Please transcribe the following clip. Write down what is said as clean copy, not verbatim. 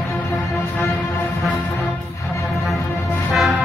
(no speech)